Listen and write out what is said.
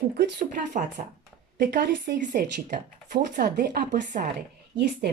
Cu cât suprafața pe care se exercită forța de apăsare este